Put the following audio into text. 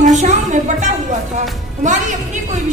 भाषाओं में बटा हुआ था। हमारी अपनी कोई।